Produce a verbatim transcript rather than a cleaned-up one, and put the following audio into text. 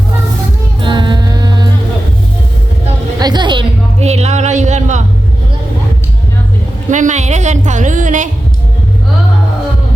เออ ไอ้คือเห็นเห็นเราเราอยู่กันบ่ ใหม่ๆได้เงินถาลือเลย เออ